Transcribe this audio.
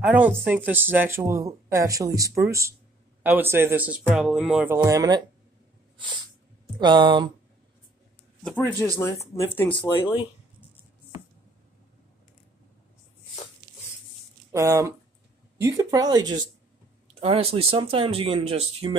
I don't think this is actually spruce. I would say this is probably more of a laminate. The bridge is lifting slightly. You could probably just, honestly, sometimes you can just